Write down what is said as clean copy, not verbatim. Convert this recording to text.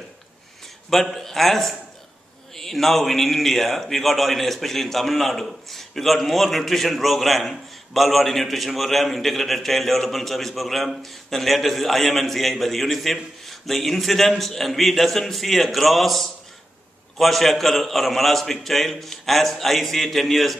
But as now in India, we got, especially in Tamil Nadu, we got more nutrition program, Balwadi Nutrition Program, Integrated Child Development Service Program, then later is IMNCI by the UNICEF. The incidence, and we doesn't see a gross kwashiorkor or a marasmic child as I see 10 years.